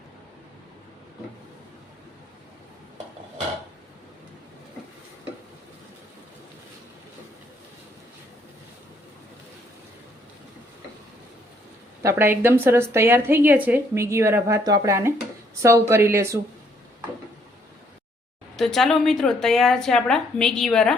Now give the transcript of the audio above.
તો આપણા એકદમ સરસ તૈયાર થઈ ગયા છે મેગીવાળા ભાત. તો આપણે આને સર્વ કરી લેશું. તો ચાલો મિત્રો, તૈયાર છે આપણા મેગીવાળા.